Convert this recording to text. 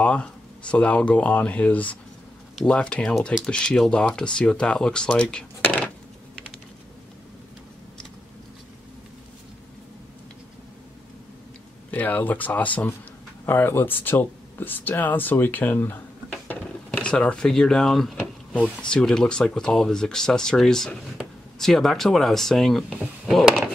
So that'll go on his left hand. We'll take the shield off to see what that looks like. Yeah, it looks awesome. All right, let's tilt this down so we can set our figure down. We'll see what it looks like with all of his accessories. So yeah, back to what I was saying. Whoa.